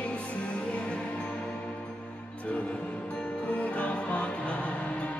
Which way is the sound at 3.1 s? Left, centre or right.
Left.